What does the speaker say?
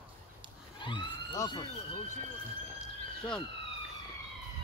Afar, shan.